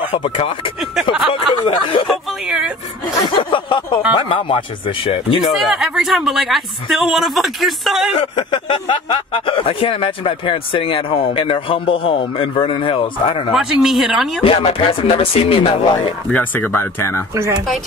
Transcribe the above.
Up a cock? The fuck was that? Hopefully yours. My mom watches this shit. You know that. Say that every time, but like I still want to fuck your son. I can't imagine my parents sitting at home in their humble home in Vernon Hills. I don't know. Watching me hit on you? Yeah, my parents have never seen me in that light. We gotta say goodbye to Tana. Okay. Bye.